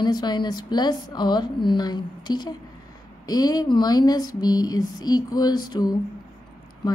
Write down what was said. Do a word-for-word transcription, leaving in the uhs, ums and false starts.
Minus minus plus और nine, ठीक है। A minus B is equals to।